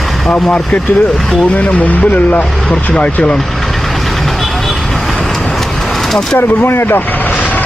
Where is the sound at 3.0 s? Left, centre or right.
Left.